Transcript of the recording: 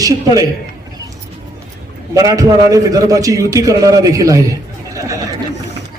निश्चितपणे मराठवाडा आणि विदर्भाची युती करणारा देखील आहे.